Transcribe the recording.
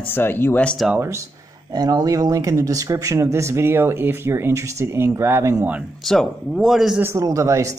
It's US dollars. And I'll leave a link in the description of this video if you're interested in grabbing one. So, what does this little device